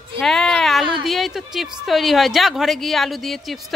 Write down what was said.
হ্যাঁ, আলু দিয়েই তো চিপস তৈরি হয়। যা ঘরে গিয়ে আলু দিয়ে চিপস।